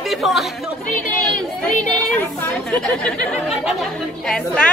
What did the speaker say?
3 days, 3 days. And.